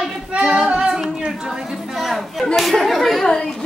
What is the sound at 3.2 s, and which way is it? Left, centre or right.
Speech, centre.